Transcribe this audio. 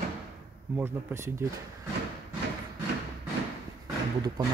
Можно посидеть. Буду.